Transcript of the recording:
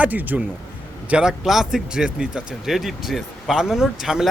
পার্টির জন্য যারা ক্লাসিক ড্রেস নিতে চাচ্ছেন, রেডি ড্রেস বানানোর ঝামেলা।